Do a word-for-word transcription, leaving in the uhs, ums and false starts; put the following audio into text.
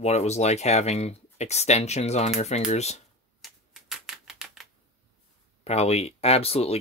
What it was like having extensions on your fingers. Probably absolutely.